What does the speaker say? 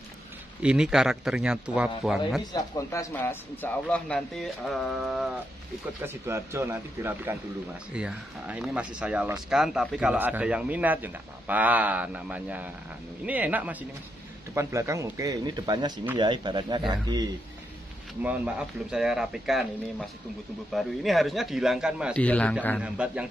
Ini karakternya tua banget. Nah, kalau ini siap kontes, Mas. Insya Allah nanti ikut ke Sidoarjo, nanti dirapikan dulu, Mas. Iya. Nah, ini masih saya loskan, tapi kalau ada yang minat ya nggak apa-apa. Namanya anu. Ini enak, Mas, ini, Mas. Depan belakang oke, ini depannya sini ya, ibaratnya kaki. Mohon maaf belum saya rapikan, ini masih tumbuh-tumbuh baru. Ini harusnya dihilangkan, Mas. Dihilangkan. Tidak menghambat yang